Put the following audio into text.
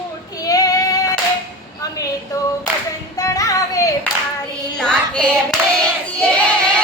ઉઠીએ રે, અમે તો ભજન તળાવે પારી. લાખે બેસીએ.